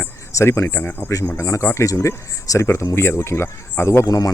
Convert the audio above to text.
சரி பண்ணிட்டாங்க, ஆப்ரேஷன் பண்ணிட்டாங்க. ஆனால் கார்ட்லேஜ் வந்து சரிப்படுத்த முடியாது, ஓகேங்களா? அதுவாக குணமான.